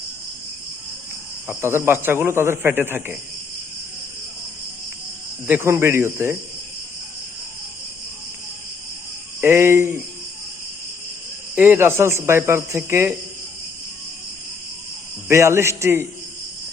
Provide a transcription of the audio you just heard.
আর তাদের বাচ্চাগুলো তাদের পেটে থাকে। দেখুন ভিডিওতে, এই রাসেলস ভাইপার থেকে 42টি।